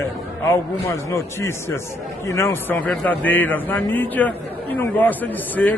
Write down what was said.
Algumas notícias que não são verdadeiras na mídia e não gosta de ser.